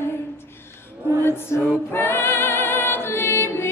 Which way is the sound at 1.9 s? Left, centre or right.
Left.